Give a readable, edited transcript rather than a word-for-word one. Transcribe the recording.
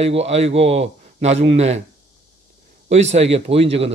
아이고 나 죽네. 의사에게 보인 적은